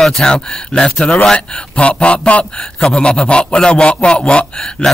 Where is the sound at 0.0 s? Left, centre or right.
Centre.